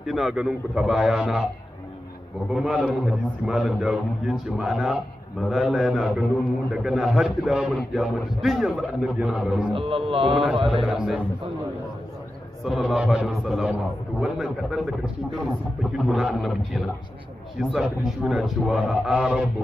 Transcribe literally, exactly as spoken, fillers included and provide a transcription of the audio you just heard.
Ina ganin ku ta bayana. Babban malamin hadisi Malam Dawud ya ce ma'ana manzala yana ganin mu daga na har ila mun kiyama, duk yanzu annabi yana ganin mu, kuma muna tare da annabi sallallahu alaihi wasallam. To wannan kaɗan daga cikin irin siffar ido na annabi kenan. Shi yasa kaji shi yana cewa a arab.